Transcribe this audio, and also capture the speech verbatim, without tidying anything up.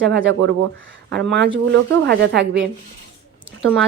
ভাজা করব, আর মাছগুলোকেও ভাজা থাকবে। তো মাছ।